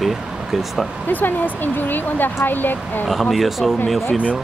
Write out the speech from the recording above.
Okay, start. This one has injury on the high leg and how many years old, male, female?